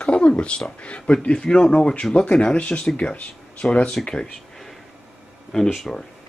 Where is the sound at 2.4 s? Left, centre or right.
Left.